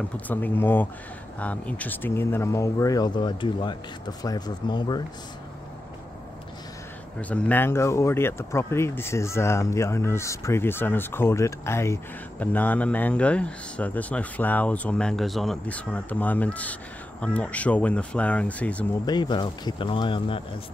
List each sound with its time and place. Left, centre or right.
0.3 s speech: centre
7.2 s speech: centre
19.0 s speech: centre